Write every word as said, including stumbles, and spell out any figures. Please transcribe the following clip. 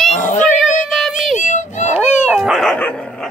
For your mommy.